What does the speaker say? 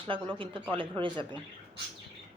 মশলাগুলো কিন্তু তলে ধরে যাবে।